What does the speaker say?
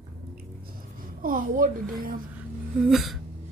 Oh, what the damn.